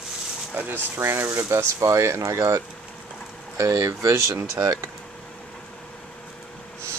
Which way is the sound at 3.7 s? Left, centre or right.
Right.